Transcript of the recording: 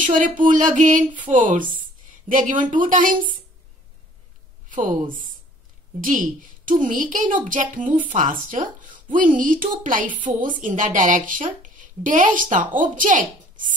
Or a pull again, force. They are given two times. Force. D. To make an object move faster, we need to apply force in the direction dash the object.